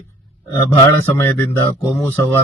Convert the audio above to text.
ಬಹಳ ಸಮಯದಿಂದ ಕೋಮು.